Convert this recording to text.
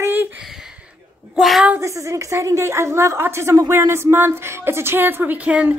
Wow, this is an exciting day. I love Autism Awareness Month. It's a chance where we can